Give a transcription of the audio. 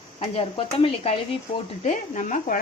5-6 கொத்தமல்லி கழுவி போட்டுட்டு நம்ம.